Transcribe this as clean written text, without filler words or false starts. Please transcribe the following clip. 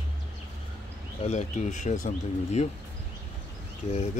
I like to share something with you. Okay.